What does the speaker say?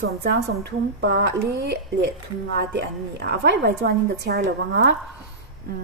10 chang 34 leh 35 te an ni a. A vai vai chuanin ka chhiar lo ang a.